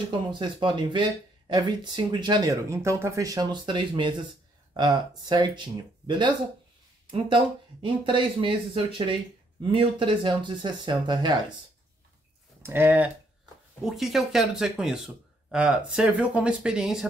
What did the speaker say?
Como vocês podem ver, é 25 de janeiro, então tá fechando os 3 meses certinho, beleza? Então, em 3 meses eu tirei R$ 1.360. O que que eu quero dizer com isso? Serviu como experiência.